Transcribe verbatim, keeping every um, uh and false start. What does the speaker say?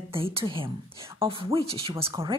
Birthday to him, of which she was correct.